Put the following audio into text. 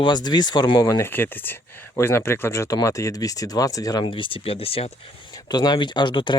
У вас дві сформованих китиці, ось, наприклад, вже томати є 220 грам, 250, то навіть аж до